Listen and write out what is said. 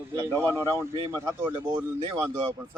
એટલે દવાનો રાઉન્ડ બેમાં થતો એટલે બહુ નહીં વાંધો આવે, પણ.